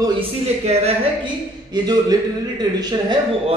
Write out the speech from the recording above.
तो इसीलिए कह रहा है कि ये जो लिटरेरी ट्रेडिशन है वो।